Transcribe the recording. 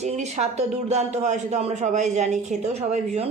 চিংড়ির স্বাদ তো দুর্দান্ত হয়, সে তো আমরা সবাই জানি, খেতেও সবাই ভীষণ।